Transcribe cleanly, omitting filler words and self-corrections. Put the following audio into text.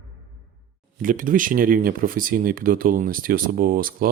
Для підвищення рівня професійної підготовленості особового складу.